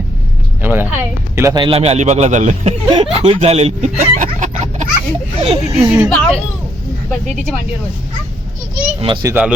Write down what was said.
हे बघा. हाय. हिला सांगितलं आम्ही अलिबागला चाललोय, खुश झालेली. दीदीच्या मांडीवर बस. मस्ती चालू.